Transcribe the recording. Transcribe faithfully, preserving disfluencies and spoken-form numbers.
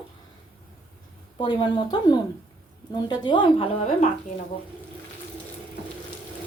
পরিমাণ মতো নুন। নুনটা দিয়েও আমি ভালোভাবে মাখিয়ে নেব।